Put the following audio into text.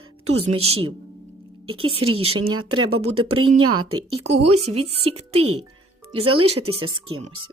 Туз мечів. Якесь рішення треба буде прийняти і когось відсікти, і залишитися з кимось.